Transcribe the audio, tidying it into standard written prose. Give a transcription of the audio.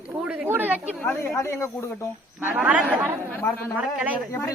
கூடு கட்டி. அது எங்க கூடு கட்டும்? மரத்து மேல. எப்படி?